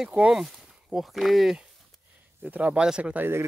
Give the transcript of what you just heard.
Como? Porque eu trabalho na Secretaria de